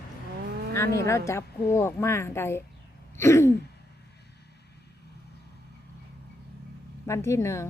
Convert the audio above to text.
อันนี้เราจับคู่ออกมาได้ วันที่ 1